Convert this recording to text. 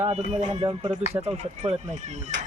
आदतमध्ये हाणल्यावर परत दुसऱ्या चौशात पळत नाही की.